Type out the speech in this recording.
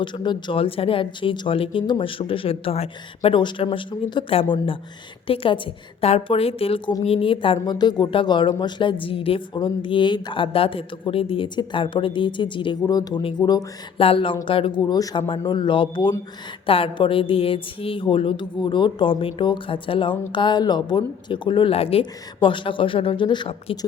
প্রচণ্ড জল ছাড়ে, আর সেই জলে কিন্তু মাশরুমটা সেদ্ধ হয়, but oyster mushroom কিন্তু তেমন না, ঠিক আছে। তারপরে তেল কমিয়ে নিয়ে তার মধ্যে গোটা গরম মশলা, জিরে ফোড়ন দিয়ে আদা থেতো করে দিয়েছি। তারপরে দিয়েছি জিরে গুঁড়ো, ধনে গুঁড়ো, লাল লঙ্কার গুঁড়ো, সামান্য লবণ, তারপরে দিয়েছি হলুদ গুঁড়ো, টমেটো, কাঁচা লঙ্কা, লবণ, যেগুলো লাগে মশলা কষানোর জন্য সব কিছু।